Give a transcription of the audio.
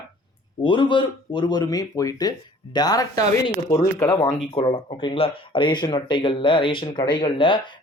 ஒருவர் ஒருவருமே போயிட்டு டைரக்டாகவே நீங்கள் பொருட்களை வாங்கி கொள்ளலாம். ஓகேங்களா? ரேஷன் அட்டைகளில், ரேஷன் கடைகளில்.